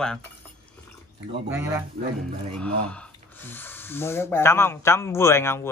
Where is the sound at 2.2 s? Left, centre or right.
Centre.